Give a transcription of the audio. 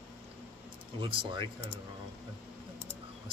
It looks like, I don't know.